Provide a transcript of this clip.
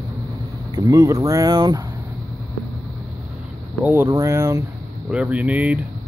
You can move it around, roll it around, whatever you need.